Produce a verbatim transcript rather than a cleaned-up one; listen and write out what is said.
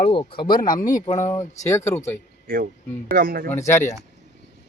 ખબર નામની પણ છે ખરું તઈ. એવું. હમ. ગામના છો? વણઝારિયા.